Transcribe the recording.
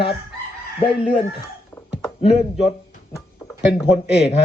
ครับ ได้เลื่อนยศ เป็นพลเอกฮะ